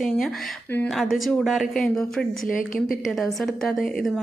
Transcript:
കഴിഞ്ഞാൽ അത് ചൂടാറി കഴിയുമ്പോൾ ഫ്രിഡ്ജിൽ വെക്കും. പിറ്റേ ദിവസം എടുത്ത് അത് ഇത്.